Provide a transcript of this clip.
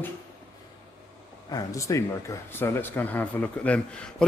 And a steam loco. So let's go and have a look at them.